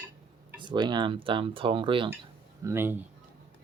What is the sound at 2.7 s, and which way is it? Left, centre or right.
Speech, centre.